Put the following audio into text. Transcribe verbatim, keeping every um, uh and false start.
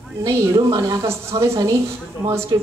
नै हेरौँ अनि आकाश छँदैछ नि, म स्क्रिप्ट।